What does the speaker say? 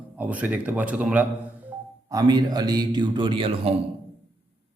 অবশ্যই দেখতে পাচ্ছ তোমরা, আমির আলী টিউটোরিয়াল হোম।